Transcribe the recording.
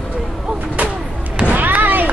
Nice.